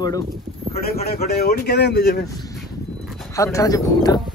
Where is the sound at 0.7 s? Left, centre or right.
Left.